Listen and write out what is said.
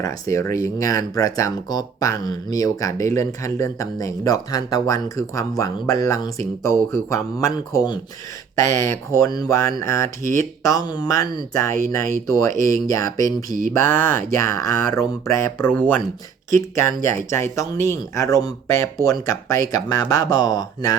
ระเสรีงานประจำก็ปัง มีโอกาสได้เลื่อนขั้นเลื่อนตำแหน่ง ดอกทานตะวันคือความหวังบัลลังก์สิงโตคือความมั่นคง แต่คนวันอาทิตย์ต้องมั่นใจในตัวเอง อย่าเป็นผีบ้า อย่าอารมณ์แปรปรวน คิดการใหญ่ใจต้องนิ่ง อารมณ์แปรปรวนกลับไปกลับมาบ้าบอนะ